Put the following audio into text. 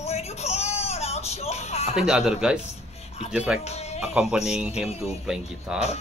I think the other guys is just like accompanying him to playing guitar.